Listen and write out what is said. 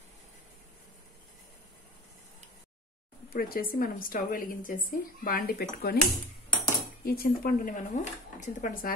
ఇప్పుడు వచ్చేసి మనం స్టవ్ వెలిగించేసి బాండి పెట్టుకొని ఈ చింతపండుని మనము చింతపండు.